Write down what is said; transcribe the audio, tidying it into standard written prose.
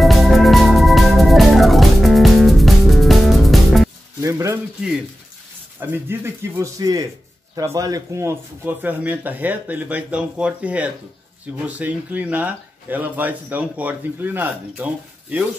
Lembrando que, à medida que você trabalha com a ferramenta reta, ele vai te dar um corte reto. Se você inclinar, ela vai te dar um corte inclinado. Então, eu